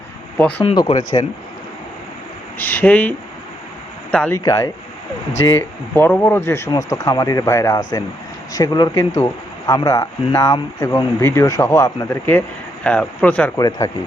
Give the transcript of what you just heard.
পছন্দ করেছেন, সেই তালিকায় যে বড় বড় যে সমস্ত খামারির ভাইরা আছেন সেগুলোর কিন্তু আমরা নাম এবং ভিডিও সহ আপনাদেরকে প্রচার করে থাকি।